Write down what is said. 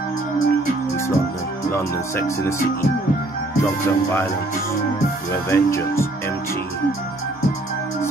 East London, London, Sex in the City, Drugs and Violence, Revengeance, MT.